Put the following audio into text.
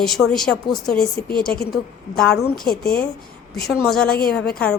সরিষা পোস্ত রেসিপি। এটা কিন্তু দারুণ খেতে, ভীষণ মজা লাগে এভাবে।